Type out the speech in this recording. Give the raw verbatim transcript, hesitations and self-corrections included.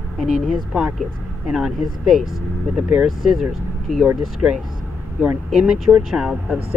and in his pockets and on his face with a pair of scissors to your disgrace. You're an immature child of